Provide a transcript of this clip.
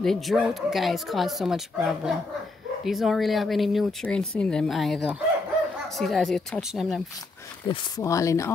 The drought, guys, caused so much problem. These don't really have any nutrients in them either. See, as you touch them, they're falling.